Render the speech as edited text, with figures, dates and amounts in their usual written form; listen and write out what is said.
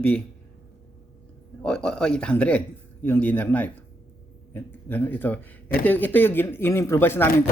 O 800 yung dinner knife. Ito. Ito yung in-improvise namin.